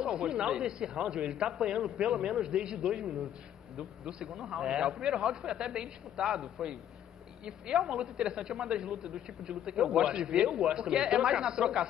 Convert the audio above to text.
No final desse round, ele tá apanhando pelo menos desde 2 minutos. Do segundo round. É. O primeiro round foi até bem disputado, foi. E é uma luta interessante, é uma das lutas, do tipo de luta que eu gosto de ver. Eu gosto porque é mais na trocação.